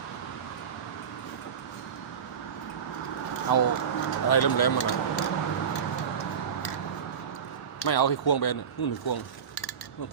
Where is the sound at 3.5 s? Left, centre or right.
Left.